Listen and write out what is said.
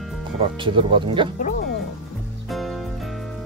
고락 제대로 받은 게? 그럼.